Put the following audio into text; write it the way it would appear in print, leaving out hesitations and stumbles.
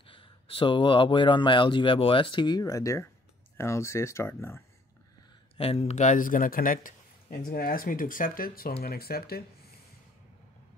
So I'll wait on my LG webOS TV right there, and I'll say start now. And guys, it's gonna connect and it's gonna ask me to accept it, so I'm gonna accept it.